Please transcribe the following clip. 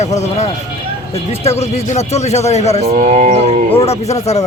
খরচ হবে না। 20টা গরু 20 দিন আর 40,000 এভারেজ, গরুটা পিছনে 4,000।